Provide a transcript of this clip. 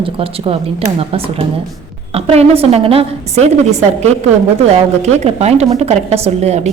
கொஞ்சம் குறைச்சிக்கோ அப்படின்ட்டு அவங்க அப்பா சொல்கிறாங்க. அப்புறம் என்ன சொன்னாங்கன்னா, சேதுபதி சார் கேட்கும்போது அவங்க கேட்குற பாயிண்ட்டை மட்டும் கரெக்டாக சொல்லு அப்படி.